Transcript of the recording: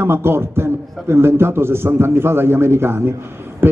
Chiama Corten, è stato inventato 60 anni fa dagli americani.